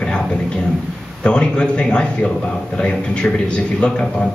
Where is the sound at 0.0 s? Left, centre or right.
Centre.